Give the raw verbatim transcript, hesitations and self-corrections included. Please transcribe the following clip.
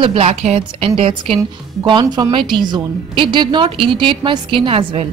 The blackheads and dead skin gone from my T-zone. It did not irritate my skin as well.